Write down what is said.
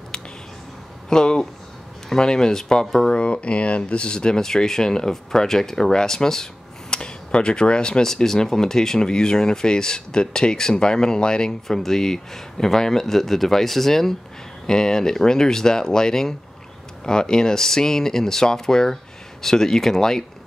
Hello, my name is Bob Burrow, and this is a demonstration of Project Erasmus. Project Erasmus is an implementation of a user interface that takes environmental lighting from the environment that the device is in, and it renders that lighting in a scene in the software so that you can light